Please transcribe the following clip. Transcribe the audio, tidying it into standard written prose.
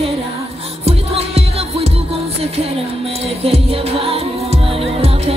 Fui tu amiga, fui tu consejera, me dejé llevar y no valió la pena.